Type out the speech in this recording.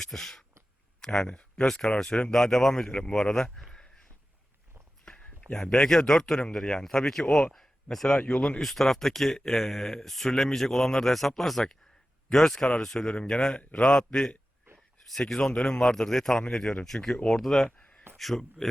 Yani göz kararı söylüyorum. Daha devam ediyorum bu arada. Yani belki de 4 dönümdür yani. Tabii ki o mesela yolun üst taraftaki sürülemeyecek olanları da hesaplarsak göz kararı söylüyorum gene rahat bir 8-10 dönüm vardır diye tahmin ediyorum. Çünkü orada da şu